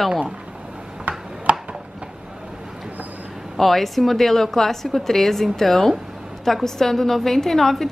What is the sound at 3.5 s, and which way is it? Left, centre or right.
A woman's voice, centre.